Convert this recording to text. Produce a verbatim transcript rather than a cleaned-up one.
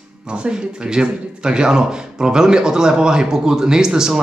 No, to se vždycky, takže, to se vždycky. Takže ano, pro velmi otrlé povahy, pokud nejste silná